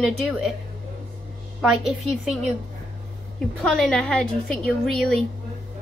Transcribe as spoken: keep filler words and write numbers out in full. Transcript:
Do it. Like, if you think you're, you're planning ahead, you think you're really.